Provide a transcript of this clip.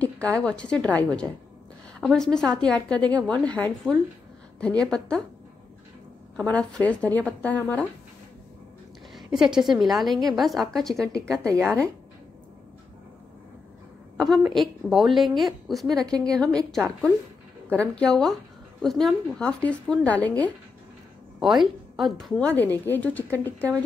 टिक्का है वो अच्छे से ड्राई हो जाए। अब हम इसमें साथ ही ऐड कर देंगे 1 हैंडफुल धनिया पत्ता, हमारा फ्रेश धनिया पत्ता है हमारा। इसे अच्छे से मिला लेंगे। बस आपका चिकन टिक्का तैयार है। अब हम एक बाउल लेंगे, उसमें रखेंगे हम एक चारकोल गरम किया हुआ, उसमें हम हाफ टी स्पून डालेंगे ऑयल और धुआं देने के जो चिकन टिक्का में।